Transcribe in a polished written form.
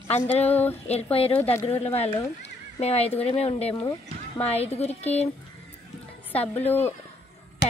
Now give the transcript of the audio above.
అందరూ వెళ్ళిపోయారు దగ్గర ఊర్ల వాళ్ళు. మేము ఐదుగురమే ఉండేము. మా ఐదుగురికి సబ్బులు.